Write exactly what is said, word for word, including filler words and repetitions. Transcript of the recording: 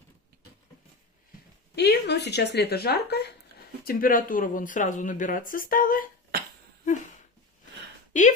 И, ну, сейчас лето жарко, температура вон сразу набираться стала. И